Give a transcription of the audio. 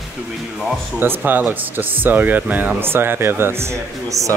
To when you last saw it. This part looks just so good, man. I'm so happy with this. So